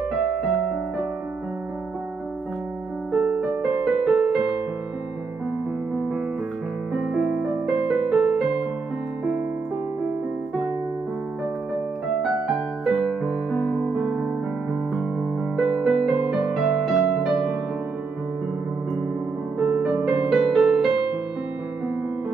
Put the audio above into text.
(no speech)